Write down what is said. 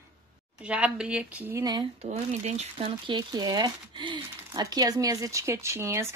Já abri aqui, né? Tô me identificando o que que é. Aqui as minhas etiquetinhas.